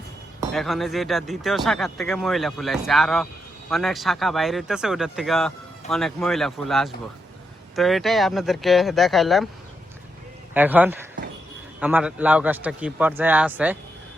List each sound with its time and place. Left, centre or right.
0.5 s speech: centre
10.5 s speech: centre